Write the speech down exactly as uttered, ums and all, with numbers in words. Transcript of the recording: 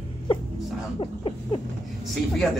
Santo. Sí, fíjate.